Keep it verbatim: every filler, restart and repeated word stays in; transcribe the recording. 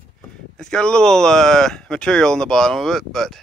It's got a little uh, material in the bottom of it, but.